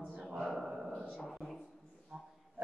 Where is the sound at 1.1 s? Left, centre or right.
Centre.